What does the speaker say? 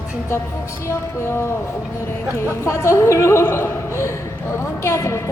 진짜 푹 쉬었고요. 오늘은 개인 사정으로 함께하지.